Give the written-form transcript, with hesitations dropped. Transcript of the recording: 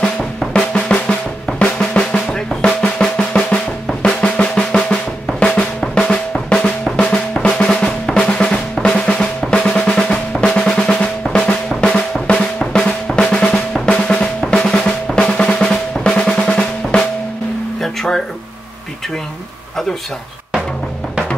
6. Then try it between other sounds.